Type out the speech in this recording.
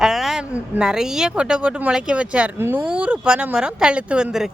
நிறைய கொட்டை போட்டு முளைக்க வச்சார். 100 பனை மரம் தழுத்து வந்திருக்கு.